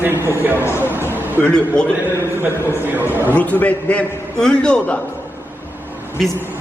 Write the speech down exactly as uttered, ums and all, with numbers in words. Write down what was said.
Nem kokuyor ama. Ölü. O da Öyle de rutubet kokuyor. Rutubet, nem. Öldü o da. Biz.